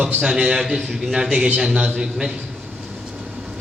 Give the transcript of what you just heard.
Hapishanelerde, sürgünlerde geçen Nazım Hikmet.